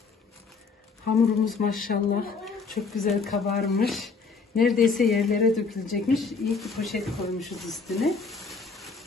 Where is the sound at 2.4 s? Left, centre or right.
Centre.